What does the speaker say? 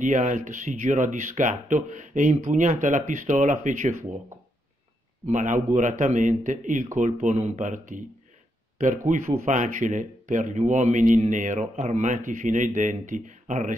Di Alt si girò di scatto e, impugnata la pistola, fece fuoco. Malauguratamente il colpo non partì, per cui fu facile per gli uomini in nero, armati fino ai denti, arrestare.